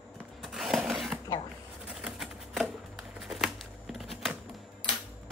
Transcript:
Aduh.